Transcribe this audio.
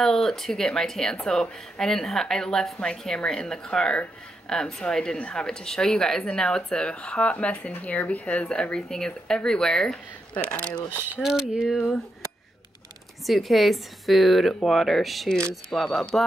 To get my tan, so I left my camera in the car, so I didn't have it to show you guys, and now it's a hot mess in here because everything is everywhere, but I will show you. Suitcase, food, water, shoes, blah blah blah.